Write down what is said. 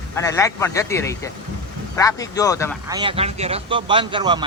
અને લાઇટ પણ જતી રહી છે. ટ્રાફિક જોવો તમે અહીંયા, કારણ કે રસ્તો બંધ કરવામાં.